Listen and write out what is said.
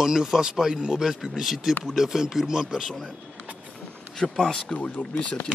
On ne fasse pas une mauvaise publicité pour des fins purement personnelles. Je pense qu'aujourd'hui, c'est une